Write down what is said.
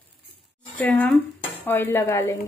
इस पे हम ऑयल लगा लेंगे।